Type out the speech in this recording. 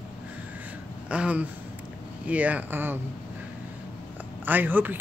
Yeah, I hope you